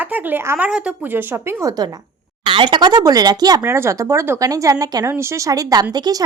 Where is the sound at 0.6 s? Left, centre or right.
Centre.